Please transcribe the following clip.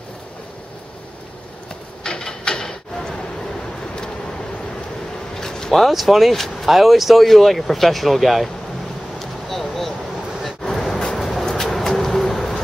Wow, that's funny. I always thought you were like a professional guy. Oh, well.